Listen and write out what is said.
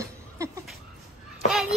And